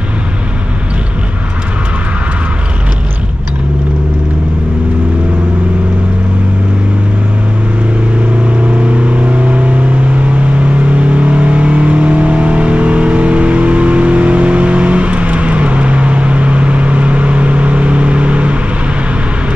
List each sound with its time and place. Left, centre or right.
8.6 s vehicle: right